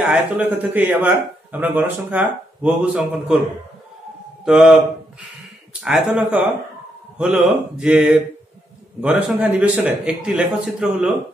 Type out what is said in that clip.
আয়তলেখ থেকে আবার আমরা গণসংখ্যা বহুভুজ অঙ্কন করব। তো আয়তলেখ হলো যে গণসংখ্যা নিবেশনের একটি লেখচিত্র হলো।